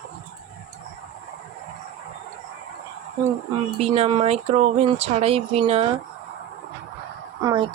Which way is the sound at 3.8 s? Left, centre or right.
Right.